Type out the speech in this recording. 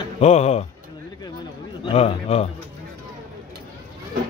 हो हो।